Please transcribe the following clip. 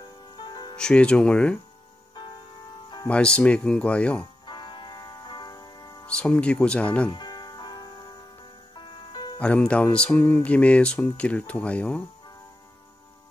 주의 종을 말씀에 근거하여 섬기고자 하는 아름다운 섬김의 손길을 통하여.